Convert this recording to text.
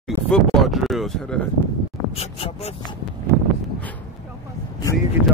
Football drills.